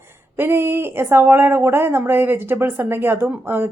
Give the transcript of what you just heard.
പിന്നെ ഈ സവാളയുടെ കൂടെ നമ്മുടെ ഈ വെജിറ്റബിൾസ് ഉണ്ടെങ്കിൽ അതും.